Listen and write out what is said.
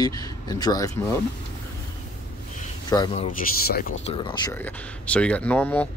And drive mode. Drive mode will just cycle through and I'll show you. So you got normal,